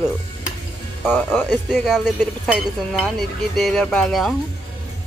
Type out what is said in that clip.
Look. Oh, it still got a little bit of potatoes in there. I need to get that up out there.